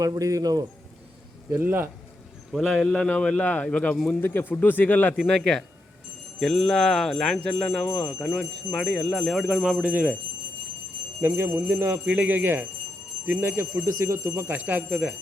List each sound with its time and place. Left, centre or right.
0.0 s speech: right
1.5 s speech: right
2.5 s speech: centre
2.8 s a man's voice: centre
4.2 s speech: left
5.1 s a man's voice: centre
11.2 s speech: right
12.0 s speech: centre